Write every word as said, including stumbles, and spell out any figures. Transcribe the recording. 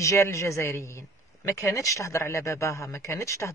الرجال الجزائريين. ما كانتش تهضر على باباها، ما كانتش تهضر.